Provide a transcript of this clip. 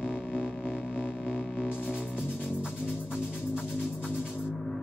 (no speech)